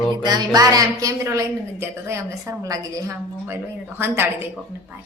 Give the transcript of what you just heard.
અમે બારે આમ કેમેરો લઈને નથી જતા તો અમને શરમ લાગી જાય. હા, મોબાઈલ હોય ને તો હંતાડી દે કોકને પાસે.